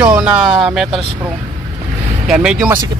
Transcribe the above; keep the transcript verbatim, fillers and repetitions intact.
Na metal screw. Yan, medyo masikip.